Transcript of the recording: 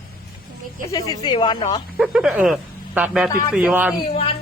ไม่ใช่14 วันเหรอ เออ ตากแดด 14 วัน 14 วัน